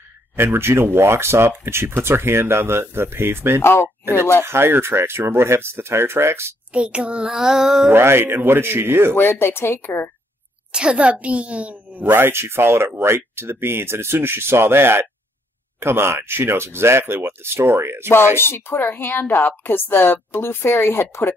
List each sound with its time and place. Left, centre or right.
0.4 s a woman's voice: right
3.6 s a woman's voice: left
4.0 s a woman's voice: right
6.7 s a child's voice: centre
7.9 s a woman's voice: right
9.1 s a woman's voice: left
10.7 s a woman's voice: centre; by 18.1 s right
18.1 s a woman's voice: left